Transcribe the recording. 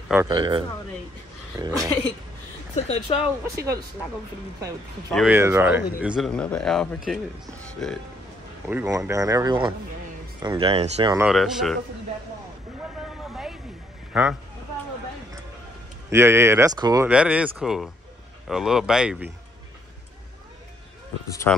Okay, yeah. Yeah. Like, to control, what she gonna? She's not gonna be playing with control. You is right. Is it another Alpha Kids? Shit. We going down everyone. Them games. She don't know that shit. Ooh, let's go to the back wall. Ooh, what about a little baby? Huh? What about a little baby? Yeah, that's cool. That is cool. A little baby. Just trying.